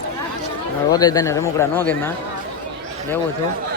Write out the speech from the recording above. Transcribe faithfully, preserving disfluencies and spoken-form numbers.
વગરદાને રમકડા ન ગમ્યા, લેવો છો.